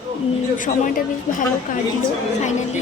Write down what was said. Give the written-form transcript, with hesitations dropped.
সময়টা বেশ ভালো কাটলো ফাইনালি।